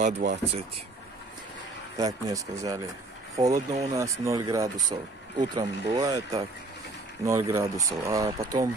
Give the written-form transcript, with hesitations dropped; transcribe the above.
2,20. Так мне сказали. Холодно у нас, 0 градусов. Утром бывает так, 0 градусов. А потом.